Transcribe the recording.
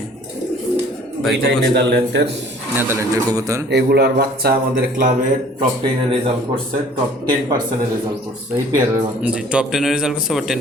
ভাই, এটাই নেদারল্যান্ডের। নেদারল্যান্ডের কবুতর। এগুলার বাচ্চা আমাদের ক্লাবে টপ 10-এর রেজাল্ট করছে, টপ 10%-এর রেজাল্ট করছে এই পেয়ারের বাচ্চা। জি, টপ 10-এর রেজাল্ট করছে, আবার 10।